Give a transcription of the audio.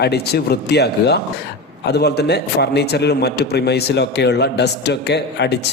അടിച്ച് വൃത്തിയാക്കുക. അതുപോലെ തന്നെ ഫർണിച്ചറിലും മറ്റു പ്രിമൈസിലൊക്കെയുള്ള ഡസ്റ്റൊക്കെ അടിച്ച്.